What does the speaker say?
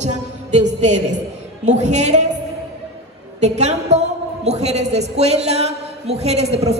De ustedes, mujeres de campo, mujeres de escuela, mujeres de profesión.